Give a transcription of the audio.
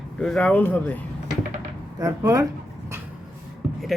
একটু রাউন্ড হবে। তারপর এটা।